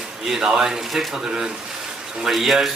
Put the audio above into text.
위에 나와 있는 캐릭터들은 정말 이해할 수